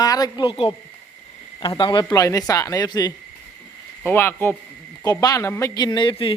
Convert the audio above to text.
ได้กลัวกบ อ่ะต้องไปปล่อยในสระใน FC เพราะว่ากบบ้านนะไม่กินใน FC.